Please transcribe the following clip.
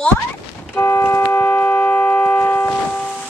What?